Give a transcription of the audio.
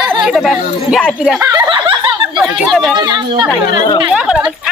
କି ଦେବେ? ଭିଆଇପି ରେ। କି ଦେବେ?